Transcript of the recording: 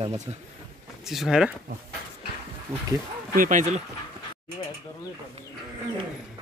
चिसो खाएर। ओके, कुनै पाइन्छ ल।